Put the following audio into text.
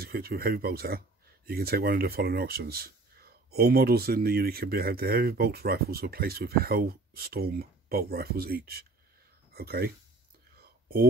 Equipped with heavy bolter, you can take one of the following options. All models in the unit can have the heavy bolt rifles replaced with Helstorm bolt rifles each. Okay. All